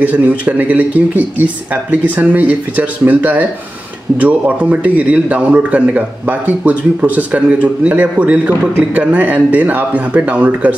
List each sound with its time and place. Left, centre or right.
0.0 s a man's voice: right